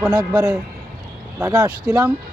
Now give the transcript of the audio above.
এখন একবারে ঢাকা আসছিলাম।